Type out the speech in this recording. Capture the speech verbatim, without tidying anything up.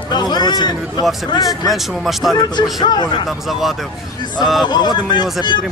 В минулому році він відбувався в більш меншому масштабі, тому що ковід нам завадив. Е, Проводимо його за підтримки.